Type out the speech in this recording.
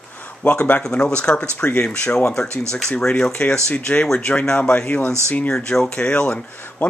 Welcome back to the Novus Carpets pregame show on 1360 Radio KSCJ. We're joined now by Heelan senior Joe Kale. And one